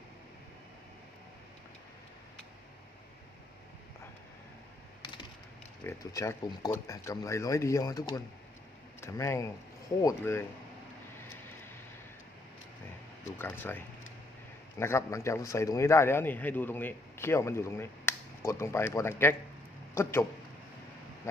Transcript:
เวทตุชาร์จปุ่มกดกำไร100 เดียวนะทุกคน แต่แม่งโคตรเลย นี่ดูการใส่ นะครับ หลังจากเราใส่ตรงนี้ได้แล้วนี่ให้ดูตรงนี้เขี้ยวมันอยู่ตรงนี้ กดลงไปพอดังแก๊กก็จบ